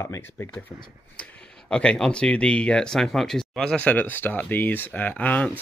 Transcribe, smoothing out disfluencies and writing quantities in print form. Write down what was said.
That makes a big difference. Okay, onto the Sidepouches. As I said at the start, these aren't